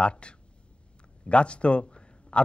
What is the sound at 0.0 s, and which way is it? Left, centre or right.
A man's voice, left.